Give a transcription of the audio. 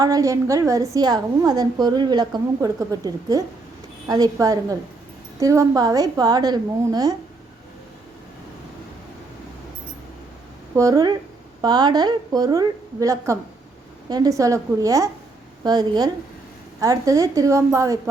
பாடல் எண்கள் வரிசையாகவும் அதன் பொருள் விளக்கமும் கொடுக்கப்பட்டிருக்கு. அதை பாருங்கள். திருவெம்பாவை பாடல் 3, பொருள், பாடல் பொருள் விளக்கம் என்று சொல்லக்கூடிய பகுதிகள். அடுத்தது திருவெம்பாவை.